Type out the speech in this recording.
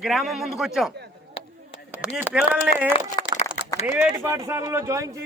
గ్రామం ముందుకు వచ్చాం. మీ పిల్లల్ని ప్రైవేట్ పాఠశాలలో జాయిన్.